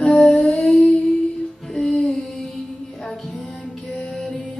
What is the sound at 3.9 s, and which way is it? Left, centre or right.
Music, centre.